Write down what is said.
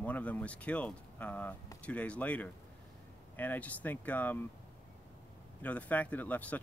One of them was killed 2 days later. And I just think, the fact that it left such